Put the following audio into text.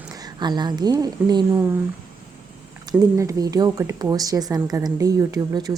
అలాగే నేను నిన్నటి వీడియో ఒకటి పోస్ట్ చేశాను కదండి యూట్యూబ్లో.